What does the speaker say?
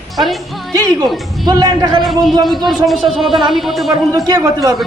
আরে কি গো, তোর ল্যাংটা খালের বন্ধু আমি, তোর সমস্যার সমাধান আমি করতে পারবো না তো কে করতে পারবে?